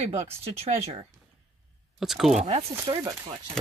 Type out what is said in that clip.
Books to treasure. That's cool. Oh, that's a storybook collection.